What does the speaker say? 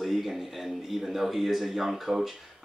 League, and even though he is a young coach,